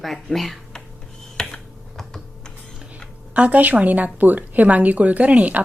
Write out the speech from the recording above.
बातम्या. आकाशवाणी नागपूर, हेमांगी कुलकर्णी.